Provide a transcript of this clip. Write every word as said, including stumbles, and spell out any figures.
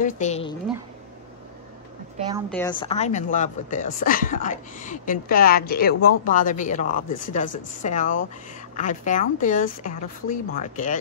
Thing, I found this. I'm in love with this. I, in fact, it won't bother me at all if this doesn't sell. I found this at a flea market.